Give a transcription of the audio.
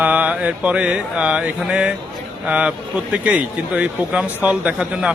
এরপরে এখানে প্রত্যেকেই কিন্তু এই প্রোগ্রাম স্থল দেখার জন্য।